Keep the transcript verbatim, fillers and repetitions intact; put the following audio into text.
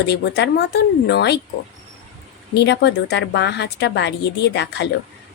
দেবতার মতন নয় কো। নিরাপদ তার বাঁ হাতটা বাড়িয়ে দিয়ে দেখালো।